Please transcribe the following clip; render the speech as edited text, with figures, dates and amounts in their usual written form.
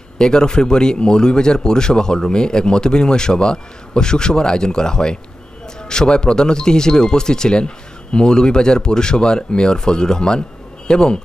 11 ফেব্রুয়ারি মৌলভীবাজার পৌরসভা হলরুমে এক মতবিনিময় সভা ও শোকসভার আয়োজন করা হয়। সভায় প্রধান অতিথি হিসেবে উপস্থিত ছিলেন মৌলভীবাজার পৌরসভার মেয়র ফজলুর রহমান এবং